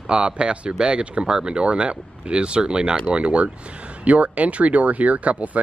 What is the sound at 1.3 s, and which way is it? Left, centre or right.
Speech, right.